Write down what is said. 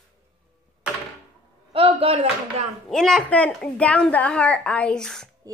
Oh god, that went down. You knocked down the heart ice.